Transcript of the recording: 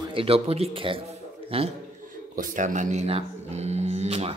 E dopodiché, con sta manina.